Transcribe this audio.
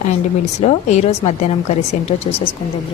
And మీల్స్లో ఈరోజు మధ్యాహ్నం curries ఏంటో చూసేసుకుందాం.